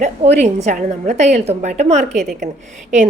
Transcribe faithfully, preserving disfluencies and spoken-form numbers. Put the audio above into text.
ഒരു ഇഞ്ചാണ് നമ്മൾ തയ്യൽ തുമ്പായിട്ട് മാർക്ക് ചെയ്തേക്കുന്നത്.